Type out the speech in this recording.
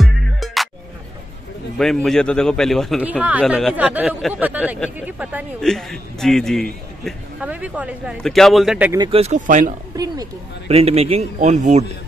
भाई मुझे तो देखो पहली बार पता लगा। ज़्यादा लोगों को पता लगे क्योंकि पता नहीं होता। जी जी, हमें भी कॉलेज में। तो क्या बोलते हैं टेक्निक को इसको? Fine print making, print making on wood.